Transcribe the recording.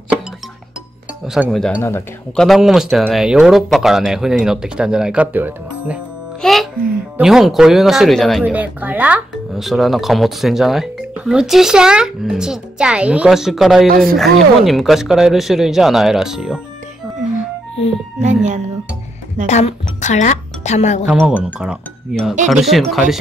さっきも言ったなんだっけ、オカダンゴムシってのはね、ヨーロッパからね、船に乗ってきたんじゃないかって言われてますね。え、日本固有の種類じゃないんだよ。船から？それはな、貨物船じゃない？貨物船？うん。ちっちゃい。昔からいる、日本に昔からいる種類じゃないらしいよ。うん。何あんの？殻、卵。卵の殻。いや、カルシウム。